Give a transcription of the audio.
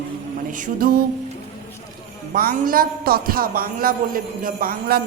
মানে শুধু বাংলার তথা বাংলা বললে ভুল হয়, বাংলা।